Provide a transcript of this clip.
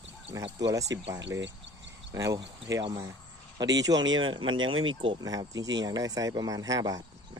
นะครับ ตัวละ10 บาทเลย นะครับที่เอามาพอดีช่วงนี้มันยังไม่มีกบนะครับ จริงๆอยากได้ไซส์ประมาณ 5 บาทนะ